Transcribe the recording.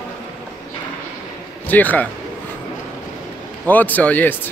Тихо. Вот все, есть.